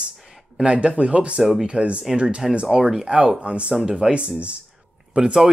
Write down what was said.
And I definitely hope so, because Android 10 is already out on some devices. But it's always